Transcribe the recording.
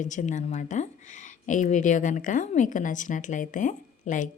అనమాట. ఈ వీడియో కనుక మీకు నచ్చినట్లయితే లైక్.